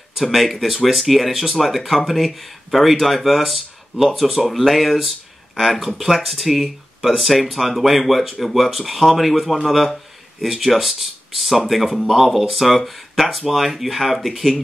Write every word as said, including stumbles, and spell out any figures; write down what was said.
to make this whiskey. And it's just like the company, very diverse, lots of sort of layers and complexity, but at the same time, the way in which it works with harmony with one another is just something of a marvel. So that's why you have the King.